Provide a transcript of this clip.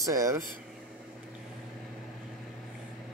Sieve.